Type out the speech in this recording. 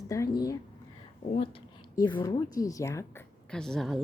Здання. От, і вроді як казали.